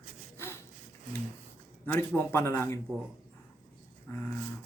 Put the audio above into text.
Narito po ang panalangin po.